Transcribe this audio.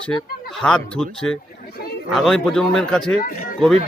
হাত ধুচ্ছে। আগামী প্রজন্মের কাছে কোভিড।